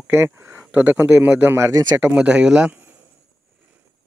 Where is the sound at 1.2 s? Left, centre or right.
Right.